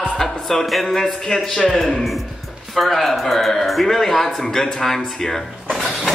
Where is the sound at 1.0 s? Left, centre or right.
Centre.